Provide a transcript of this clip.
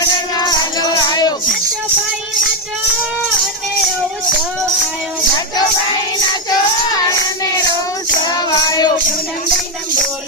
વાલો આયો. નાચો ભાઈ નાચો, અનેરો ઉત્સવ આયો. નાચો ભાઈ નાચો, અનેરો ઉત્સવ આયો. ડમ ડમ ડમ ડમ. ઢોલ.